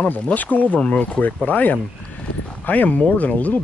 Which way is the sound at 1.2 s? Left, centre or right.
Left.